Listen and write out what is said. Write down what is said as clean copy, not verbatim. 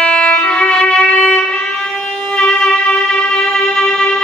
(no speech)